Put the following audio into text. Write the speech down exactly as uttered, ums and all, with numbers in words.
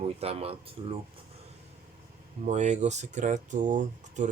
Mój temat lub mojego sekretu, który.